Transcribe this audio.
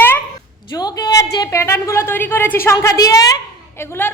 যোগের যে প্যাটার্নগুলো তৈরি করেছি সংখ্যা দিয়ে, এগুলোর।